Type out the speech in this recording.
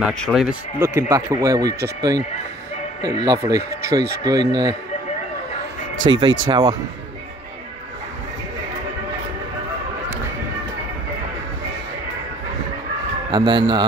Actually, this looking back at where we've just been, lovely trees green there, TV tower. And then